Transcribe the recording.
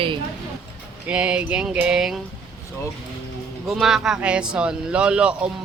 Okay, geng geng. Sogo. Gumaca Quezon, Lolo.